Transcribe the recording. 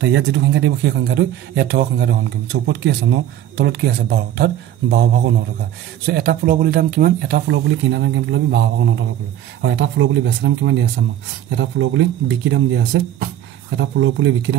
ইয়াত যিটো সংখ্যা দিব, সেই সংখ্যাটো ইয়াত থকা সংখ্যাটো হৰণ কৰিম। চ' ওপৰত কি আছে? 9, তলত কি আছে? 12, অৰ্থাৎ 12 ভাগৰ 9 টকা। চ' এটা ফুলৰ পুলিৰ দাম কিমান? এটা ফুলৰ পুলি কিনা দাম কিমান পালোঁ আমি? 12 ভাগৰ 9 টকা পালোঁ। আৰু এটা ফুলৰ পুলি বেচা দাম কিমান দিয়া আছে আমাক? এটা ফুলৰ পুলি বিক্ৰী দাম দিয়া আছে, এটা ফুলৰ পুলি বিক্ৰী দাম।